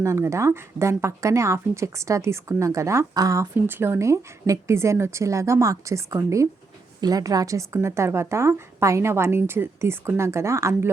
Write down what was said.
కదా, దాని పక్కనే half inch extra తీసుకున్నాం కదా, ఆ హాఫ్ ఇంచ్లోనే నెక్ డిజైన్ వచ్చేలాగా మార్క్ చేసుకోండి. ఇలా డ్రా చేసుకున్న తర్వాత పైన 1 ఇంచ్ తీసుకున్నాం కదా, అందులో.